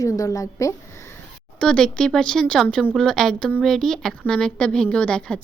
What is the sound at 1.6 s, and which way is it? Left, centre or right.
Speech, centre.